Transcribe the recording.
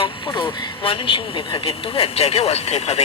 রংপুর ও ময়মনসিংহ বিভাগের দু এক জায়গায় অস্থায়ীভাবে।